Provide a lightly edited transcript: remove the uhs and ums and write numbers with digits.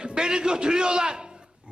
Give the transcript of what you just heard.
Beni götürüyorlar.